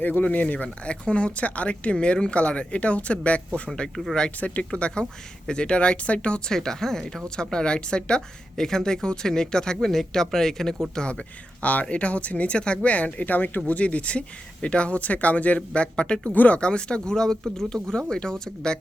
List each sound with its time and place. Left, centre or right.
0.0 s speech: left
6.5 s speech: centre
10.9 s speech: centre
11.6 s speech: left
16.3 s speech: left
16.6 s speech: centre